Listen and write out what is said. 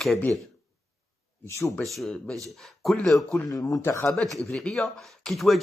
كبير. يشوف باش كل المنتخبات الافريقية كي تواجه.